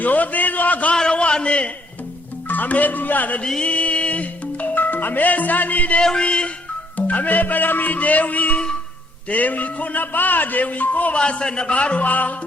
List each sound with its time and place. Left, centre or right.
0.0 s a man's voice: left
0.9 s a sound: left
2.5 s a man's voice: left
3.6 s music: left
6.0 s a man's voice: centre
6.9 s a man's voice: left
11.2 s a man's voice: left